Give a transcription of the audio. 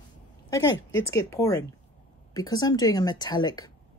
Okay, let's get pouring. Because I'm doing a metallic